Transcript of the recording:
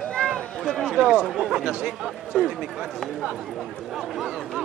Solo que sos bobo, te hace, salté me.